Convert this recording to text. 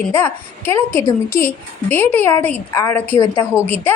ಕೆಳಕ್ಕೆ ಧುಮುಕಿ ಬೇಟೆಯಾಡೋಕೆ ಅಂತ ಹೋಗಿದ್ದ.